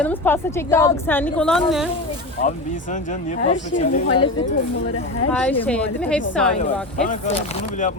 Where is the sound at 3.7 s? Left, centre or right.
Left.